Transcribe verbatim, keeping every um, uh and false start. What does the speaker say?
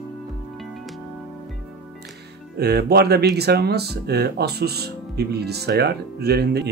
E, bu arada bilgisayarımız e, Asus bir bilgisayar. Üzerinde